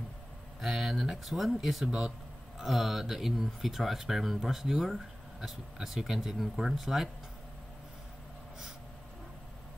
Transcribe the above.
And the next one is about the in vitro experiment procedure, as you can see in the current slide.